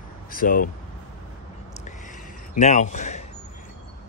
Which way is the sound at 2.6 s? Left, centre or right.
Left.